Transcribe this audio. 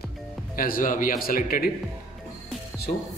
As we have selected it, so